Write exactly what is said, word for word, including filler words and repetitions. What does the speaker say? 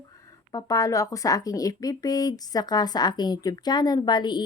Pa-follow ako sa aking F B page, saka sa aking YouTube channel. Bali,